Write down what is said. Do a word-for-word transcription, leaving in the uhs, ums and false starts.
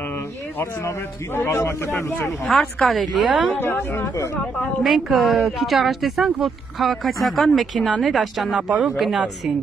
արդյունավետ կազմակերպել լուծելու համար։ Հարց կարելի է։ Մենք քիչ առաջ տեսանք, որ քաղաքացիական մեքենաներ այս ճանապարհով գնացին։